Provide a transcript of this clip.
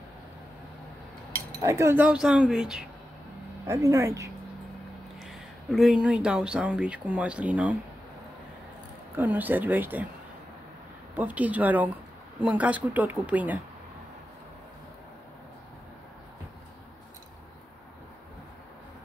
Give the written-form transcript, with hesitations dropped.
Hai că-ți dau sandwich. Hai, vino aici. Lui nu-i dau sandwich cu măslină, că nu servește. Poftiți, vă rog, mâncați cu tot cu pâine.